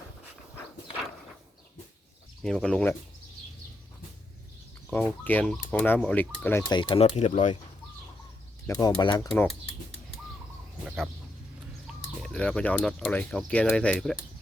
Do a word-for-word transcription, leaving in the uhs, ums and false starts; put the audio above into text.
นี่มันก็ลงแล้ว ก็เอาแกนฟองน้ำเอาเหล็กอะไรใส่กันน็อตให้เรียบร้อย แล้วก็มาล้างข้างนอก นะครับ เนี่ยแล้วเราก็จะเอาน็อตเอาอะไรเอาแกนอะไรใส่เพื่อ